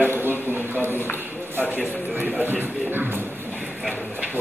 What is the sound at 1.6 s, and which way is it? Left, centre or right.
Speech, left.